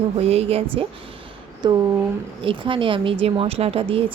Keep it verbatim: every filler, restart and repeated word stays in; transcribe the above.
হয়েই গেছে। তো এখানে আমি যে মশলাটা দিয়েছি।